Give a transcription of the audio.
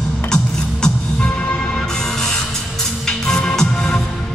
(no speech)